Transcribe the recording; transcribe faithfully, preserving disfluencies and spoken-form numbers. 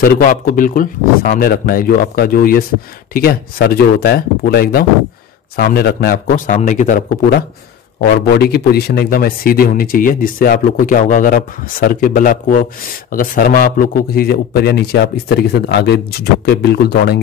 Sir को आपको बिल्कुल सामने रखना है, जो आपका जो ये ठीक है सर जो होता है पूरा एकदम सामने रखना है आपको, सामने की तरफ को पूरा। और बॉडी की पोजीशन एकदम सीधी होनी चाहिए, जिससे आप लोग को क्या होगा, अगर आप सर के बल आपको अगर सर में आप लोग को किसी ऊपर या नीचे आप इस तरीके से आगे झुक के बिल्कुल दौड़ेंगे।